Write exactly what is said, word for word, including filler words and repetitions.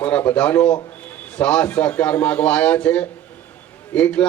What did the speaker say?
તમારા બધાનો સાથ સહકાર માગવા આવ્યા છે. એકલા.